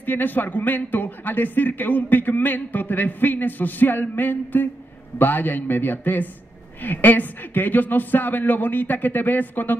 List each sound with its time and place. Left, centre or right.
0.0 s a man's voice: left